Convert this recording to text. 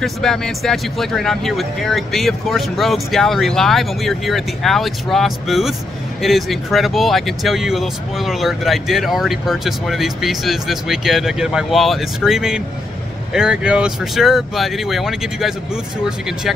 Chris the Batman Statue Collector, and I'm here with Eric B, of course, from Rogues Gallery Live, and we are here at the Alex Ross booth. It is incredible. I can tell you a little spoiler alert that I did already purchase one of these pieces this weekend. Again, my wallet is screaming. Eric knows for sure, but anyway, I want to give you guys a booth tour so you can check